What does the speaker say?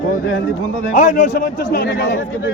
950 টাকা।